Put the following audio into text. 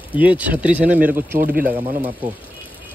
ये छतरी से ना मेरे को चोट भी लगा, मालूम आपको।